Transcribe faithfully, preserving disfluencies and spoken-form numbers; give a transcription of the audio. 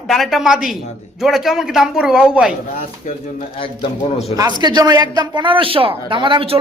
ডানেরটা মাদি। মাদি। জোড়া কেমন কি দাম পড়বে বাবু ভাই? আজকের জন্য একদম পনেরোশো। আজকের জন্য একদম পনেরোশো। দামাদামি।